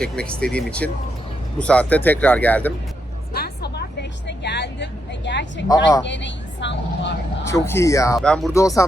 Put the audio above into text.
Çekmek istediğim için bu saatte tekrar geldim. Ben sabah 5'te geldim ve gerçekten Aa. gene insan vardı. Çok iyi ya. Ben burada olsam.